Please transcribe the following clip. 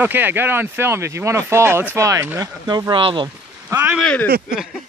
Okay, I got it on film. If you want to fall, it's fine. No problem. I made it!